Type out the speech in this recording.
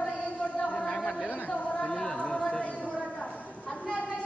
ಈ ದೊಡ್ಡ ಹೋರಾಟ, ಹೋರಾಟ, ಆ ಹೋರಾಟ, ಈ ಹೋರಾಟ. 12ನೇ.